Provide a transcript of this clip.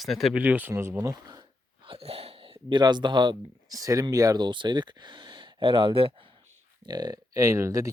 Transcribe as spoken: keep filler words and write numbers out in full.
Esnetebiliyorsunuz bunu. Biraz daha serin bir yerde olsaydık herhalde e, Eylül'de.